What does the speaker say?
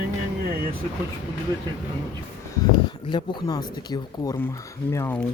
Ні, якщо хочеш подивитися, Для пухнастиків корм Мяу.